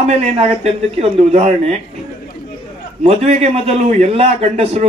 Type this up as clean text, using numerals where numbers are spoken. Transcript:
ಆಮೇಲೆ ಏನಾಗುತ್ತೆ ಅನ್ನೋದಕ್ಕೆ ಒಂದು ಉದಾಹರಣೆ. ಮದುವೆಗೆ ಮೊದಲು ಎಲ್ಲ ಗಂಡಸರು.